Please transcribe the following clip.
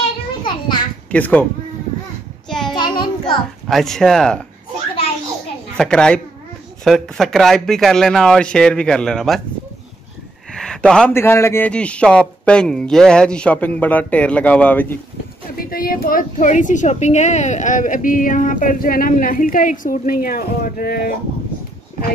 करना। किसको? चैनल को। अच्छा, सब्सक्राइब भी कर लेना और शेयर भी कर लेना बस। तो हम दिखाने लगे हैं जी शॉपिंग। ये है जी शॉपिंग, बड़ा ढेर लगा हुआ है जी। अभी तो ये बहुत थोड़ी सी शॉपिंग है। अभी यहाँ पर जो है ना मनाहिल का एक सूट नहीं है और।